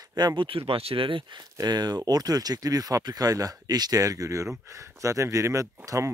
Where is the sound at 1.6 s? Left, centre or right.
Right.